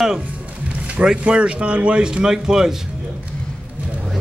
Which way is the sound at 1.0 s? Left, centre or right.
Centre.